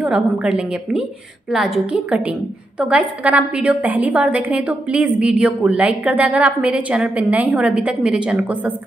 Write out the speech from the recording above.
और अब हम कर लेंगे अपनी प्लाजो की कटिंग। तो गाइस अगर आप वीडियो पहली बार देख रहे हैं तो प्लीज़ वीडियो को लाइक कर दें। अगर आप मेरे चैनल पर नए हैं और अभी तक मेरे चैनल को सब्सक्राइब